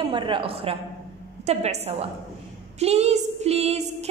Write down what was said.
مرة أخرى. نتبع سوا. Please, please.